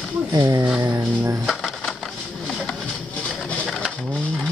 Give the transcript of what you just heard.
And.